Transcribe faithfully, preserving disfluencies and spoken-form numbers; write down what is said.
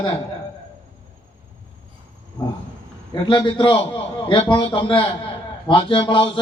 હા. એટલે મિત્રો, એ પણ હું તમને વાંચી સંભળાવશે.